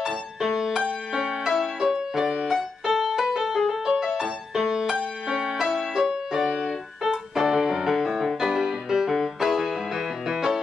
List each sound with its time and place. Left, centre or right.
0.0 s music: centre
5.6 s music: centre
7.0 s piano: centre
8.4 s music: centre